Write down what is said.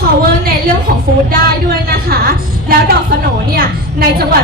Power ในเรื่องของ food ได้ด้วยนะคะ แล้วดอกสโหนเนี่ยในจังหวัด